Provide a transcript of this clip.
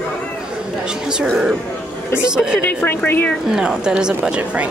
She has her Is this Picture Day Frank right here? No, that is a budget Frank.